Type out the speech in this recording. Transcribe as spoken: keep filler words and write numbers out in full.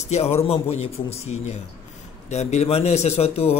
Setiap hormon punya fungsinya. Dan bila mana sesuatu